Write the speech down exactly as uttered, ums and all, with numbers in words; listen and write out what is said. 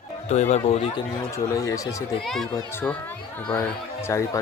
তো এবার বৌদিকে নিয়েও চলেই এসেছে, দেখতেই পাচ্ছ। এবার চারিপাশ।